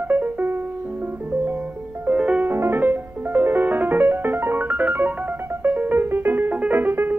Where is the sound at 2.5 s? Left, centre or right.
Right.